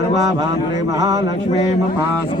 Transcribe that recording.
Shri మహాలక్ష్మీమపాస్మహే.